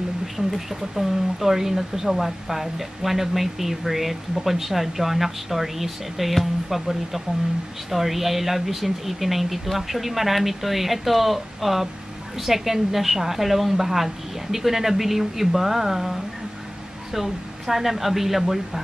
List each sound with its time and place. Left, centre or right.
0.5 s speech: centre